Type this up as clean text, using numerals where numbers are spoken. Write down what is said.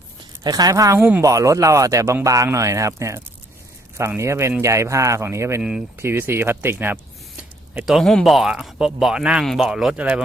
คล้ายๆผ้าหุ้มเบาะรถเราอะแต่บางๆหน่อยนะครับ เนี่ย ฝั่งนี้ก็เป็นใยผ้าฝั่งนี้ก็เป็น PVC พลาสติกนะครับ ไอตัวหุ้มเบาะเบาะนั่งเบาะรถอะไร